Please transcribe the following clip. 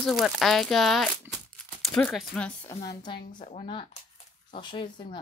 This is what I got for Christmas, and then things that were not. So I'll show you the thing that